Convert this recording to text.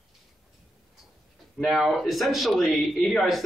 Now, essentially, ABI